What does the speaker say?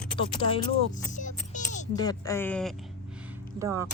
ตกใจลูก เด็ดไอ้ดอก